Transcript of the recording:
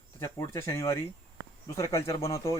त्याच्या पुढच्या शनिवारी दुसरं कल्चर बनवतो.